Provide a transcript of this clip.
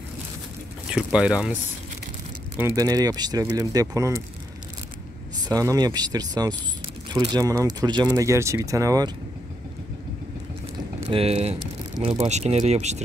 Türk bayrağımız. Bunu da nereye yapıştırabilirim? Deponun sağına mı yapıştırsam? Tur camına mı? Tur camında gerçi bir tane var. Bunu başka nereye yapıştır?